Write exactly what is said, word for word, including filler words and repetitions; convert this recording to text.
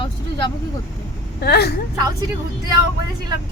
South city যাবো কি করতে? সাউথ সিটি ঘুরতে যাবো বলেছিলাম।